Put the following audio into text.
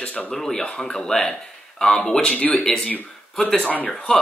Just literally a hunk of lead. But what you do is you put this on your hook.